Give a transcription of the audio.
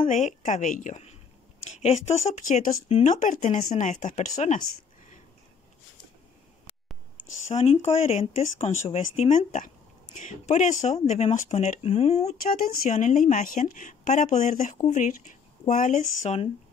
De cabello. Estos objetos no pertenecen a estas personas. Son incoherentes con su vestimenta. Por eso debemos poner mucha atención en la imagen para poder descubrir cuáles son.